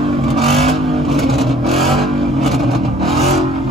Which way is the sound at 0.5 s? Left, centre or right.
Right.